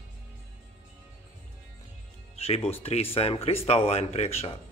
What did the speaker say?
Šī būs 3M kristāllaina priekšā.